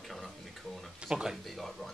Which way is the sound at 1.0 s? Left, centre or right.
Centre.